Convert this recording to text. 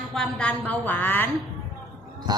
ความดันเบาหวาน